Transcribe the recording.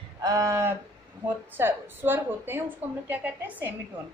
स्वर होते हैं उसको हम लोग क्या कहते हैं, सेमीटोन।